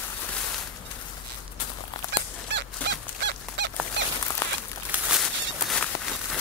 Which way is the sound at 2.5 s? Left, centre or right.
Right.